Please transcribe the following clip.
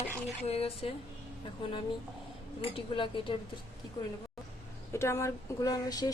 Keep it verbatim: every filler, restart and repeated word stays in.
ই হয়ে গেছে। এখন আমি রুটিগুলাকে এটার ভিতর কী করে নেব। এটা আমার গুলানো শেষ।